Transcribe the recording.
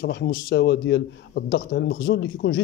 واحد المستوى ديال الضغط على المخزون اللي كيكون.